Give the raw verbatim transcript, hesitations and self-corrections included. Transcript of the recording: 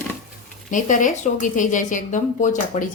નહીંતર એ સોગી થઈ જાય છે, એકદમ પોચા પડી.